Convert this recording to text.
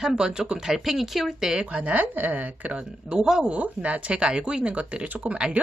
한번 조금 달팽이 키울 때에 관한 그런 노하우나 제가 알고 있는 것들을 조금 알려.